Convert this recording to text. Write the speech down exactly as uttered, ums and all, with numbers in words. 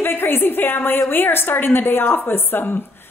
Big Crazy family, we are starting the day off with some